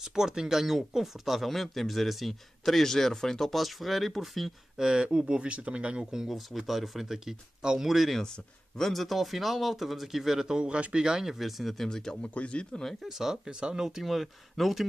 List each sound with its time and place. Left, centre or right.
0.0 s speech: centre
3.6 s speech: centre
4.7 s speech: centre
6.2 s speech: centre
7.9 s speech: centre
10.5 s speech: right
11.1 s speech: centre
12.2 s speech: left
12.8 s speech: centre
13.5 s speech: right
14.0 s speech: centre